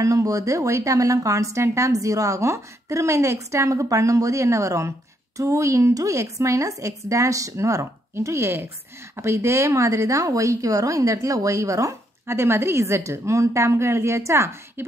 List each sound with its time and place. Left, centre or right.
0.0 s speech: right